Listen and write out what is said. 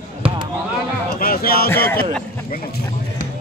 Para sea otro. Bueno.